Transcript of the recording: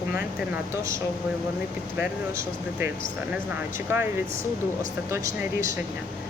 Документи на те, щоб вони підтвердили, що з дитинства. Не знаю, чекаю від суду остаточне рішення.